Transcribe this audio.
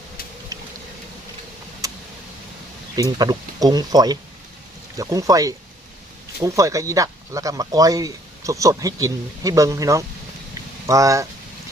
ปิ้งปลาดุกกุ้งฝอย เดี๋ยวกุ้งฝอย กุ้งฝอยกับอีดัก แล้วก็มาก้อยสดๆ ให้กินให้เบิ่งพี่น้อง ว่า